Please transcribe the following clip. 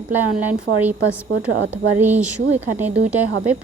Apply online for e passport অথবা রি issue, এখানে দুইটাই হবে।